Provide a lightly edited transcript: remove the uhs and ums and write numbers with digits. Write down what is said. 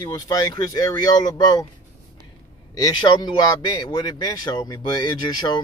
He was fighting Chris Arreola, bro. It showed me where I been, what it been showed me, but it just showed